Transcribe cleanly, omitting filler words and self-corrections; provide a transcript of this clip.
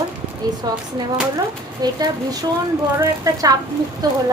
এই সক্স নেওয়া হলো। এটা ভীষণ বড় একটা চাপ মুক্ত হলাম।